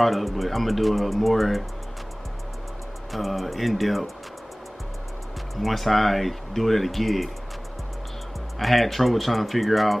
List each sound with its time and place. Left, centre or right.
0.0 s speech: centre
3.1 s speech: centre
5.6 s speech: centre
8.5 s speech: centre